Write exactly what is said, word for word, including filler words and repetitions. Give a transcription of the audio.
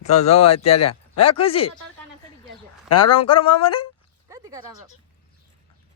તો જો અત્યારે હે ખુશી, રામ રામ કરો મામાને. કદી કરાવ.